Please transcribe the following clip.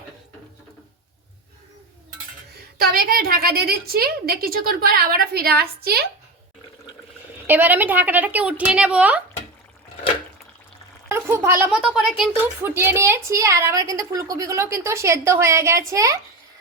তো আমি এখানে ঢাকা দিয়ে দিচ্ছি, দিয়ে কিছুক্ষণ পর আবারও ফিরে আসছি। এবার আমি ঢাকনাটাকে উঠিয়ে নেব। খুব ভালো মতো করে কিন্তু ফুটিয়ে নিয়েছি, আর আমার কিন্তু ফুলকপিগুলো কিন্তু সেদ্ধ হয়ে গেছে।